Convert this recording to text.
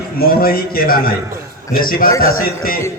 मोहही केला नाही. नशिबात असेल ते.